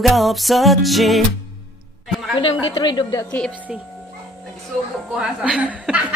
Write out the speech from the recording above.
없었지. Madam, get rid of the KFC. Nagsugo ko ha sa.